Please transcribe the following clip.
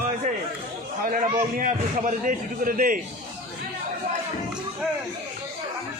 হয়েছে, তাহলে একটা বল নিয়ে একটু সবারই দে, একটু করে দে।